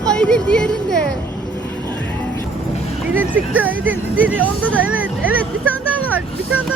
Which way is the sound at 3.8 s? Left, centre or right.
Right.